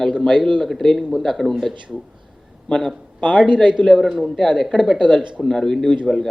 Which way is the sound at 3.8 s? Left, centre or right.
Left.